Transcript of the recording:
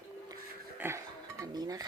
อันนี้นะคะ